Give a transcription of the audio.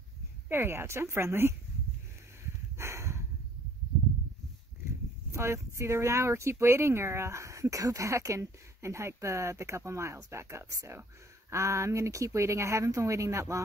Very out and friendly. Well, it's either now or keep waiting or go back and hike the couple miles back up. So I'm going to keep waiting. I haven't been waiting that long.